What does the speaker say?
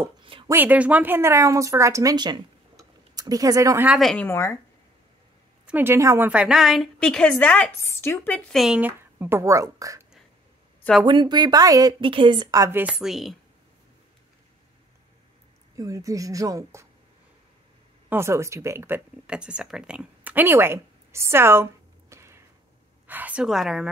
Wait, there's one pen that I almost forgot to mention because I don't have it anymore. It's my Jinhao 159 because that stupid thing broke. So I wouldn't rebuy it because obviously it was a piece of junk. Also, it was too big, but that's a separate thing. Anyway, so glad I remember.